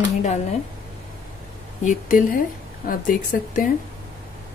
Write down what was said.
नहीं डालना है। ये तिल है, आप देख सकते हैं।